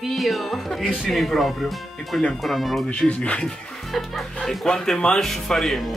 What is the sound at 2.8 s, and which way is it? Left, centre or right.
Music, left.